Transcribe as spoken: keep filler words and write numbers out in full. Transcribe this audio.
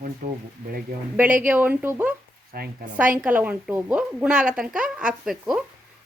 ಒಂದು ಟ್ಯೂಬು ಬೆಳಗ್ಗೆ ಒಂದು. ಬೆಳಗ್ಗೆ ಒಂದು ಟ್ಯೂಬು, ಸಾಯಂಕಾಲ. ಸಾಯಂಕಾಲ ಒಂದು ಟ್ಯೂಬು, ಗುಣ ಆಗೋ ತನಕ ಹಾಕಬೇಕು.